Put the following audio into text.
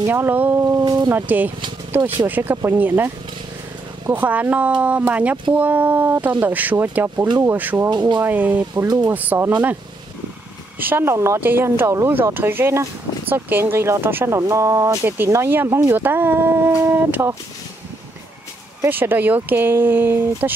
Nhỏ lô nó chê tôi sửa sẽ có bao nhiêu nữa cô khoa nó mà nhớ búa trong đợt sủa cho bún lúa sủa uai bún lúa sò nó nè sáng đầu nó chỉ dân đầu lúa rồi thời gian nè cho kiến gì lo cho sáng đầu nó chỉ tìm nó yếm không vô ta thôi cái sự đó vô cái.